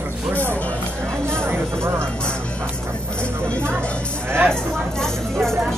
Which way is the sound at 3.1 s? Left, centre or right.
Centre.